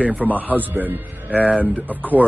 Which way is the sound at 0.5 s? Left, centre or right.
Right.